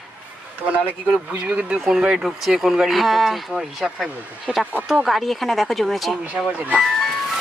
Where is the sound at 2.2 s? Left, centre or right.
Centre.